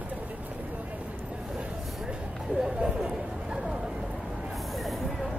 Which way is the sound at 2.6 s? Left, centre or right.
Centre.